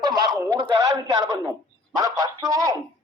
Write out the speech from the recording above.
మాకు 3 తరాల నుంచి అనుబంధం. మన ఫస్ట్.